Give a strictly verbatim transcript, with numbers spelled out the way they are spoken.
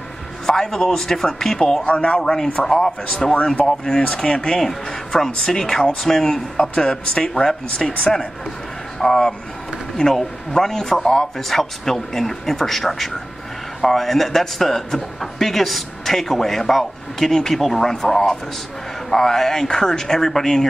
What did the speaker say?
Five of those different people are now running for office that were involved in his campaign, from city councilman up to state rep and state senate. Um, you know, running for office helps build in infrastructure. Uh, and that, that's the, the biggest takeaway about getting people to run for office. Uh, I encourage everybody in here.